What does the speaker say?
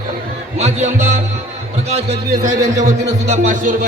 माजी आमदार प्रकाश गजभिये साहेब यांच्या वतीनं सुद्धा 500 रुपये.